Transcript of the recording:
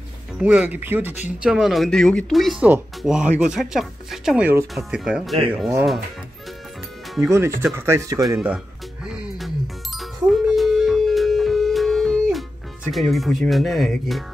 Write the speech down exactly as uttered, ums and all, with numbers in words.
뭐야, 여기 beard 진짜 많아. 근데 여기 또 있어. 와, 이거 살짝 살짝만 열어서 봐도 될까요? 네. 와, 이거는 진짜 가까이서 찍어야 된다. 호미. 지금 여기 보시면은 여기.